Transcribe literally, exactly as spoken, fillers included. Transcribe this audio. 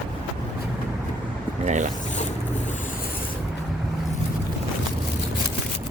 ไงล่ะ